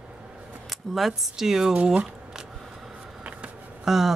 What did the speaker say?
Let's do